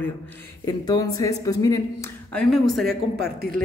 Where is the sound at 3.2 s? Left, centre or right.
Right.